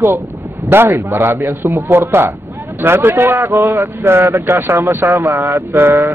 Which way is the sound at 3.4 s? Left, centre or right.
Right.